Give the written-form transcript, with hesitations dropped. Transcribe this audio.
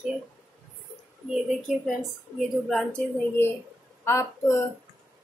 ये देखिए फ्रेंड्स, ये जो ब्रांचेज हैं ये आप।